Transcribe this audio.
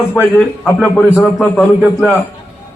पाहिजे आपल्या परिसरातला, तालुक्यातल्या.